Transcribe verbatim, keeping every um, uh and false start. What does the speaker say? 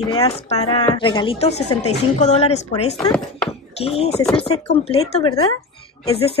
Ideas para regalitos, sesenta y cinco dólares por esta. ¿Qué es? Es el set completo, ¿verdad? Es de